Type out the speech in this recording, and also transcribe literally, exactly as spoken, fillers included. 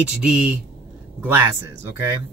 H D glasses, okay?